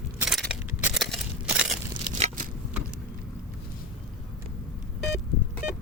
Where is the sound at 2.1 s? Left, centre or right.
Right.